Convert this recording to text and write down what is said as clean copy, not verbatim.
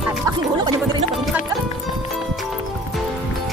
Ako, hulo pa ko diri no.